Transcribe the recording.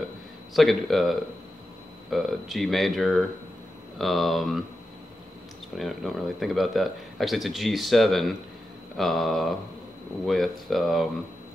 It's like a G major. It's funny, I don't really think about that. Actually, it's a G7 with